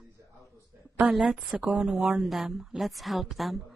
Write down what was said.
But let's go and warn them. Let's help them.